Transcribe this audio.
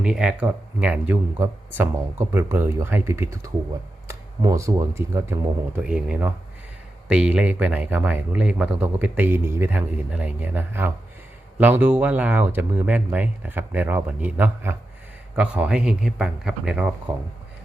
นี้แอดก็งานยุ่งก็สมองก็เบลอๆอยู่ให้ผิดๆถูกๆแบบ โม่ซั่วจริงๆก็ยังโมโหตัวเองเลยเนาะ ตีเลขไปไหนก็ไม่รู้เลขมาตรงๆก็ไปตีหนีไปทางอื่นอะไรเงี้ยนะเอา ลองดูว่าลาวจะมือแม่นไหมนะครับในรอบวันนี้เนาะเอา ก็ขอให้เฮงให้ปังครับในรอบของ